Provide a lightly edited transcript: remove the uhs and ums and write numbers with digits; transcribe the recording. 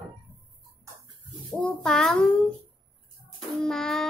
Upang.